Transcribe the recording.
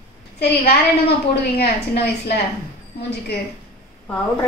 சரி, வேற என்னமா போடுவீங்க சின்ன வயசுல மூஞ்சிக்கு? பவுடர்.